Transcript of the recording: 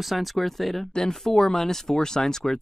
Sine squared theta, then 4 minus 4 sine squared